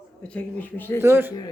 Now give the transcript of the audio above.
Öteki pişmiş de Dur. çekiyor.